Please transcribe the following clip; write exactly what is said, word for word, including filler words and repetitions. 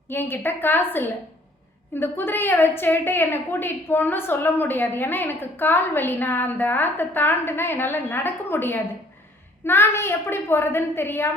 என்கிட்ட காசு இல்லை. இந்த குதிரையை வச்சுட்டு என்னை கூட்டிகிட்டு போகணுன்னு சொல்ல முடியாது. ஏன்னா எனக்கு கால் வலி. நான் அந்த ஆற்றை தாண்டினா என்னால் நடக்க முடியாது. நானே எப்படி போகிறதுன்னு தெரியாமல்.